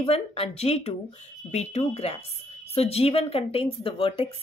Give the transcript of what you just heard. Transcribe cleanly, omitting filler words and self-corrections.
G1 and G2 be two graphs. So G1 contains the vertex.